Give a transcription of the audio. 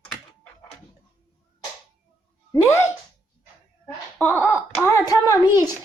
Ne? Aa, tamam hiç.